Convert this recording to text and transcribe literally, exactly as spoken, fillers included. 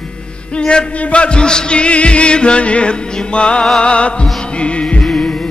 Нет ни батюшки, да нет ни матушки.